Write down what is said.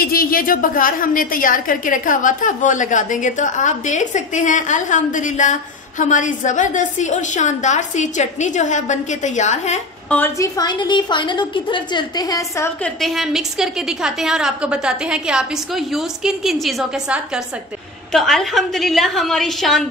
जी ये जो बघार हमने तैयार करके रखा हुआ था वो लगा देंगे। तो आप देख सकते हैं अल्हम्दुलिल्लाह हमारी ज़बरदस्त सी और शानदार सी चटनी जो है बनके तैयार है। और जी finally final look की तरफ चलते हैं, सर्व करते हैं, मिक्स करके दिखाते हैं और आपको बताते हैं कि आप इसको यूज़ किन किन चीज़ों के साथ कर सकते हैं। तो अल्हम्दुलिल्लाह हमारी शानदार।